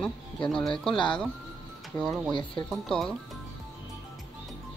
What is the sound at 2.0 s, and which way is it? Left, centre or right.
Speech, centre.